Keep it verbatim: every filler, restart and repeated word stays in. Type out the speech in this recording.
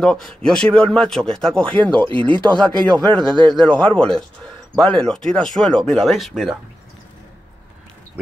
Yo si veo el macho que está cogiendo hilitos de aquellos verdes de, de los árboles, ¿vale? Los tira al suelo. Mira, ¿veis? Mira.